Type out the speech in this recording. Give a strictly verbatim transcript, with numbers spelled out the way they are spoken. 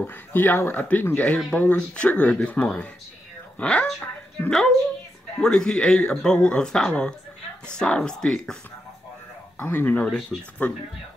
He, I, I think he ate a bowl of sugar this morning. Huh? No. What if he ate a bowl of sour, sour sticks? I don't even know this was food.